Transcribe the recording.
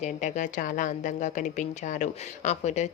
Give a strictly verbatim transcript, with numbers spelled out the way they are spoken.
జంటగా చాలా అందంగా కనిపించారు. ఆ ఫొటోస్.